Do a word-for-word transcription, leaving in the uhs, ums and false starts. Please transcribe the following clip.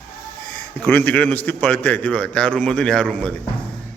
इकडून तिकडे नुसती पळते आहे ती बघा, त्या रूममधून ह्या रूममध्ये.